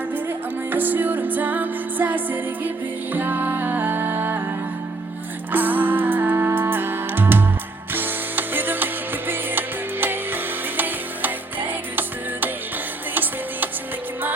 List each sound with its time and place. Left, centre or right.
0.3 s music: right
5.5 s music: right